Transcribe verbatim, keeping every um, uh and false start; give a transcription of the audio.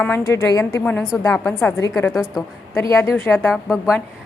रामांची जयंती म्हणून सुद्धा आपण साजरी करत असतो. तर या दिवशी आता भगवान.